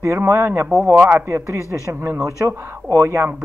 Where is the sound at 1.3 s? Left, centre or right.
Right.